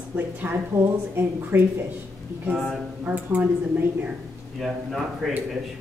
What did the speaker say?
Like tadpoles and crayfish, because our pond is a nightmare. Yeah, not crayfish.